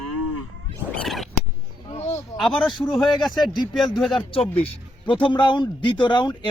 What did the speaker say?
আবারও শুরু হয়ে গেছে ডিপিএল 2024, প্রথম রাউন্ড, দ্বিতীয় রাউন্ড।